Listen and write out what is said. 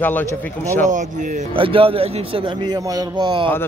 شاء الله يشفيكم الشر. والله عندي هذا عندي ب 700 مال رباط. هذا.